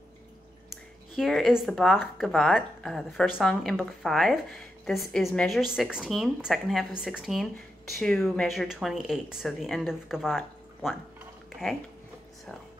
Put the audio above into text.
Here is the Bach Gavotte, the first song in book 5. This is measure 16, second half of 16, to measure 28, so the end of Gavotte 1. Okay, so.